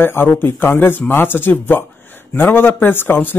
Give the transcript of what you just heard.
आरोपी कांग्रेस महासचिव व नर्मदा प्रेस काउंसिल।